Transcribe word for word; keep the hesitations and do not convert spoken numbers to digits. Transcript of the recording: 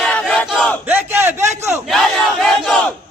ಬೇಕೇ ಬೇಕು.